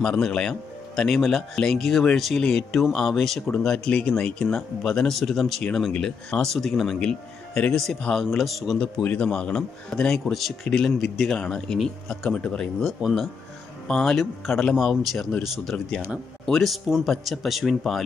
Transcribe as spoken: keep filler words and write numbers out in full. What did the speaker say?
മറന്നു കളയാം. തന്നെയുമല്ല, ലൈംഗിക വീഴ്ചയിലെ ഏറ്റവും ആവേശ കൊടുങ്കാറ്റിലേക്ക് നയിക്കുന്ന വദനസുരതം ചെയ്യണമെങ്കിൽ, ആസ്വദിക്കണമെങ്കിൽ രഹസ്യഭാഗങ്ങൾ സുഗന്ധപൂരിതമാകണം. അതിനായി കുറച്ച് കിടിലൻ വിദ്യകളാണ് ഇനി അക്കമിട്ട് പറയുന്നത്. ഒന്ന്, പാലും കടലമാവും ചേർന്ന ഒരു സൂത്രവിദ്യയാണ്. ഒരു സ്പൂൺ പച്ച പശുവിൻ പാൽ.